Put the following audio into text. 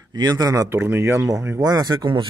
Y entran atornillando. Igual así como si